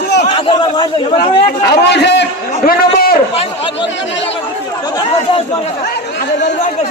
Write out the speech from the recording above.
Abul Sheikh 2 নম্বর।